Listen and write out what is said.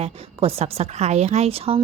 กด Subscribe ให้ช่อง